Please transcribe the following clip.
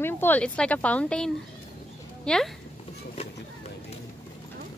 Swimming pool. It's like a fountain. Yeah?